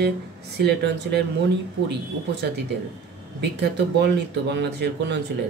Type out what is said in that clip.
সিলেট অঞ্চলের মণিপুরী উপজাতিদের। বিখ্যাত বল নৃত্য বাংলাদেশের কোন অঞ্চলের?